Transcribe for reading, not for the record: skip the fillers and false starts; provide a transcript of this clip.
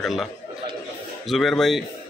अल्लाह. जुबेर भाई.